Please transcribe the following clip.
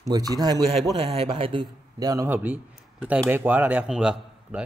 19, 20, 21, 22, 3, 24 đeo nó hợp lý. Cái tay bé quá là đeo không được. Đấy.